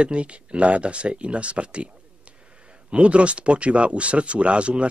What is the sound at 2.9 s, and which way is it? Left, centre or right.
Speech, right.